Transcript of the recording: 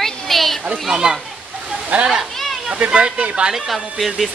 Birthday. Alis mama. Ano na? Happy birthday. Balik ka mo feel this.